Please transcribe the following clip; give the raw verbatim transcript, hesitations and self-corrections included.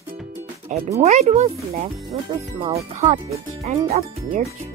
Edward was left with a small cottage and a pear tree.